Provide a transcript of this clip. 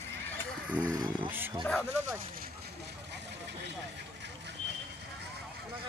সবাই।